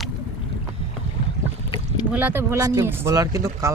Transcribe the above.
ভোলাতে ভোলা নিয়ে এসেছে। ভোলার কিন্তু।